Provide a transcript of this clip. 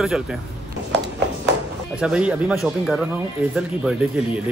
चलते हैं। अच्छा भाई, अभी मैं शॉपिंग कर रहा हूँ एजल की बर्थडे के लिए।